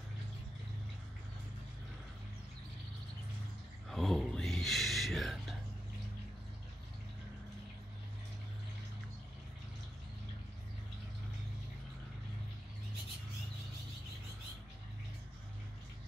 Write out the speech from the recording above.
Holy shit.